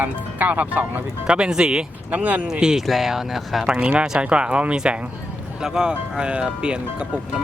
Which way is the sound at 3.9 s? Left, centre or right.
Centre.